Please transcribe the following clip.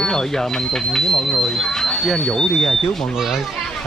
Rồi giờ mình cùng với mọi người với anh Vũ đi ra trước mọi người ơi.